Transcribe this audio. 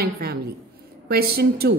Family. Question 2.